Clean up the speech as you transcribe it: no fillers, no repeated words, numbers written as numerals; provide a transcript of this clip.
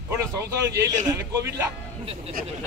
సంసారం చేయలేదా కోవిడ్లా?